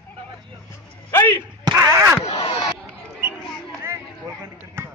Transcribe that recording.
Kai!